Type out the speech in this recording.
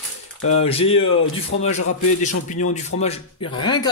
J'ai du fromage râpé, des champignons, du fromage, rien.